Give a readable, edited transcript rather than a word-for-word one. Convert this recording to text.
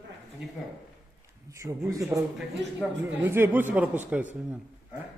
Это не к нам. Что, будете людей будете пропускать или нет? А?